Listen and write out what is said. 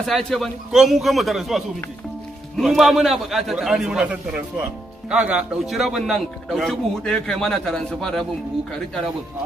Ya ce bane. Ko mu kama transfer so muke. Mu ma muna buƙatar transfer. Qur'ani muna son transfer. Kaga, ɗauki rabin nan, ɗauki buhu ɗaya kai mana transfer rabin buhu, ka riƙe rabin.